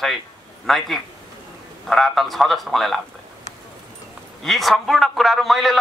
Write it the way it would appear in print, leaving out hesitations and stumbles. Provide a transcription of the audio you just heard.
नैतिक धरातल छ जस्तो मलाई लाग्दैन। यी सम्पूर्ण कुराहरू मैले।